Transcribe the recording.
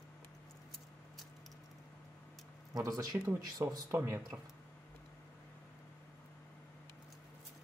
Водозащита у часов 100 метров.